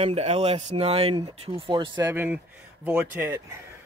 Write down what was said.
The LS9 247 Vortech.